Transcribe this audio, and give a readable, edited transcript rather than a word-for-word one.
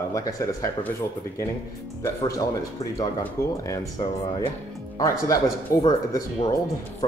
Like I said, it's hypervisual at the beginning. That first element is pretty doggone cool, and so yeah. All right, so that was Over This World from